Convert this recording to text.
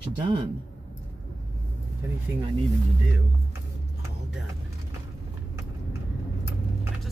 Done. Anything I needed to do, all done. I just